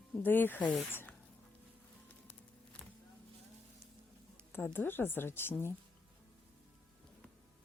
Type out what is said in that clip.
Дихають. Та дуже зручні.